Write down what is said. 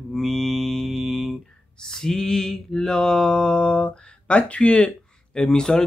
می سی لا. بعد توی میزان.